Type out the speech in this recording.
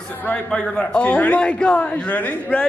Sit right by your lap. Oh my gosh. You ready? Ready?